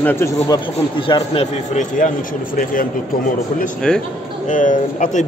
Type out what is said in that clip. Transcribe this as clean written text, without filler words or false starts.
تجربه بحكم تجارتنا في افريقيا، نمشوا لافريقيا ندو التمور وكلش. إيه. الأطباء.